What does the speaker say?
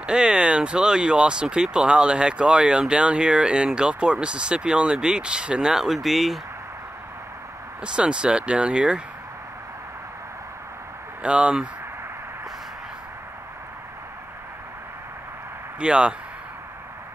And hello, you awesome people. How the heck are you? I'm down here in Gulfport, Mississippi on the beach, and that would be a sunset down here. Yeah.